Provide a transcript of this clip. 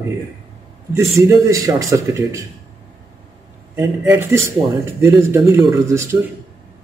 Here. This Zener is short circuited, and at this point there is dummy load resistor.